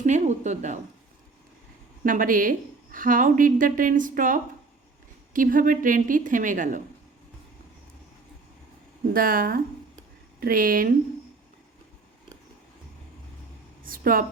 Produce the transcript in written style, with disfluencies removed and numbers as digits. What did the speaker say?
প্রশ্নের উত্তর দাও। Number A, how did the train stop? কীভাবে ট্রেনটি থেমে গেল? The train stop.